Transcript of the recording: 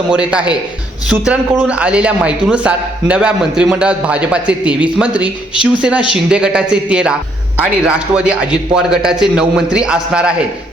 समोर येत आहे. सूत्रांकडून आलेल्या माहितीनुसार नव्या मंत्रिमंडळात भाजपाचे 23 मंत्री, शिवसेना शिंदे गटाचे 13 आणि राष्ट्रवादी अजित पवार गटाचे 9 मंत्री असणार आहेत.